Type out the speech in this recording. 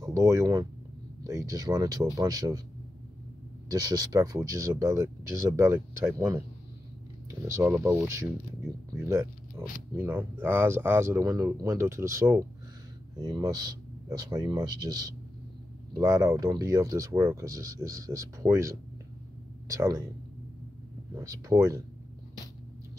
A loyal one. They just run into a bunch of disrespectful Jezebelic type women. And it's all about what you let. You know, eyes are the window to the soul. And that's why you must just blot out. Don't be of this world, because it's poison. I'm telling you. It's poison.